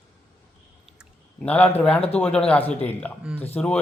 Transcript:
എന്നാലും ട്രിവാൻഡ്രത്ത് പോയിട്ട് അവന് കാശ് കിട്ടിയില്ല. തൃശ്ശൂർ.